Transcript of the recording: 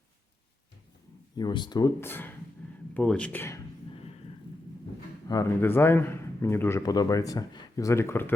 І ось тут полички. Гарний дизайн, мені дуже подобається. І взагалі квартира.